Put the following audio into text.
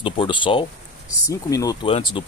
Do pôr do sol, 5 minutos antes do